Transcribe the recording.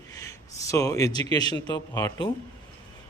So ఎడ్యుకేషన్తో పాటు.